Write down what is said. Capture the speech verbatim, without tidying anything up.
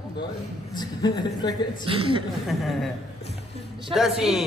Bora. Tá quietinho. Então assim.